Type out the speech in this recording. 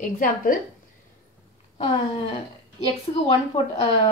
Example, எக்ஸுக்கு 1 போட்டு.